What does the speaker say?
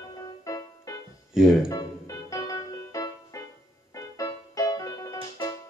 Yeah.